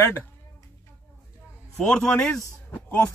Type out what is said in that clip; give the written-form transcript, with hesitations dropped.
Red, fourth one is coffee.